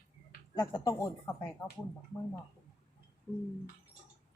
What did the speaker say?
แล้วก็ต้องโอนเข้าไปเขาพุ่นบอกเมืองนอก อืม